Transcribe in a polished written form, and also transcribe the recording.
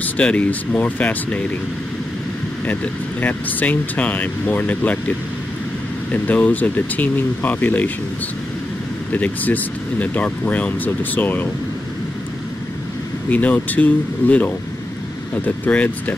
Studies more fascinating and at the same time more neglected than those of the teeming populations that exist in the dark realms of the soil. We know too little of the threads that